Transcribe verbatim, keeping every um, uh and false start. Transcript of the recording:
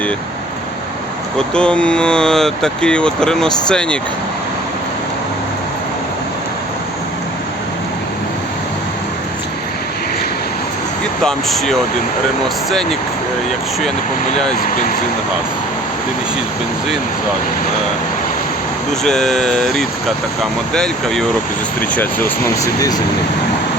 Потім е, такий от Renault Scenic. І там ще один Renault Scenic, е, якщо я не помиляюсь, бензин-газ. один і шість бензин ззаду. Е, Дуже рідка така моделька в Європі зустрічається, в основному всі дизельні.